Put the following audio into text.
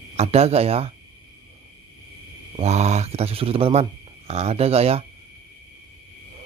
Ada gak ya? Wah, kita susuri teman-teman. Ada gak ya?